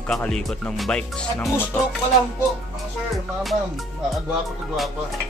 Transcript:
Kakalikot ng bikes, ng motor. Two stroke pa lang po, mga sir, mga ma'am, mga kagwapo to gwapa.